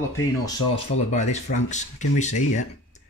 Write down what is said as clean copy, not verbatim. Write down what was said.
Jalapeno sauce followed by this Frank's. Can we see? Yeah.